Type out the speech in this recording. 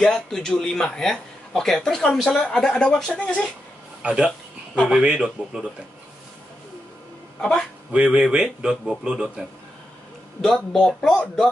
375 ya. Oke, terus kalau misalnya ada website-nya nggak sih? Ada, www.boplo.net. Apa? www.boplo.net. .boplo.net.